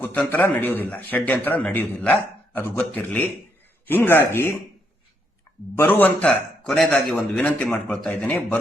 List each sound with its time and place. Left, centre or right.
0.3 s a man's voice: left
5.7 s a man's voice: left
6.2 s a man's voice: centre